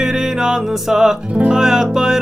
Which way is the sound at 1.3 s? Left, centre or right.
Right.